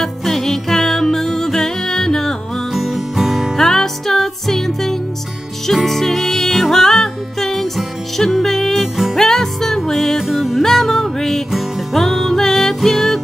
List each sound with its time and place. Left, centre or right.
0.0 s music: centre
2.7 s music: centre
3.5 s music: centre
10.2 s music: centre
10.6 s music: centre